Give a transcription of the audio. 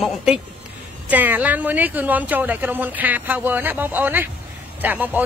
មកបន្តិចចាឡានមួយនេះគឺនាំចូលដោយក្រុមហ៊ុន Car Power ណាបងប្អូនណាចាបងប្អូន។